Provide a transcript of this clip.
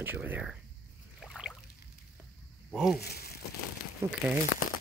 Over there. Whoa. Okay.